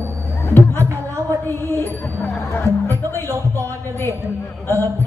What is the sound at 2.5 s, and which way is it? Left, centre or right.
Speech, left.